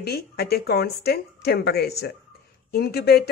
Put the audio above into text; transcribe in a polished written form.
At a constant temperature. Incubator.